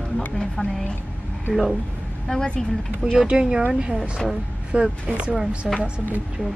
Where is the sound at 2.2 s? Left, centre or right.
Centre.